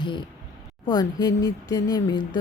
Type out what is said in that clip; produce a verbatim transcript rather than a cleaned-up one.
आहे. पण हे नित्य नियमित.